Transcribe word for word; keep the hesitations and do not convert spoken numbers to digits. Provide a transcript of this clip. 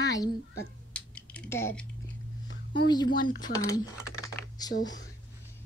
But dead. Only one crime. So.